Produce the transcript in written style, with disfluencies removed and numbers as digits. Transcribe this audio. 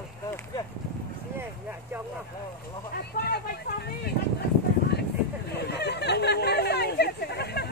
Yeah.